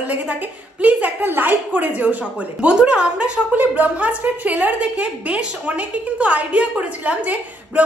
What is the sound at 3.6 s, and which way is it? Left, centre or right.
A woman's voice, right.